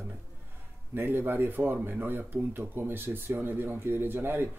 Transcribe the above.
Nelle varie forme, noi appunto come sezione di Ronchi dei Legionari.